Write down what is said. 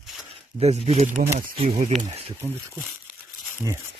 Десь біля 12 години. Секундочку. Ні.